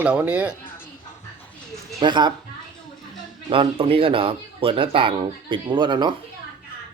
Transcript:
เหรอวันนี้ ไหมครับ นอนตรงนี้กันเหรอ เปิดหน้าต่างปิดมุ้งลวดเอาเนาะ